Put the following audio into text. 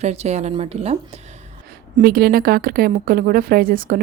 Fry చేయాలన్నమాట. ఇలా మిగిలిన కాకరకాయ ముక్కలు కూడా ఫ్రై చేసుకొని.